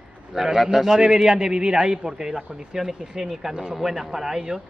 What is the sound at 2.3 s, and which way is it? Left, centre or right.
Speech, right.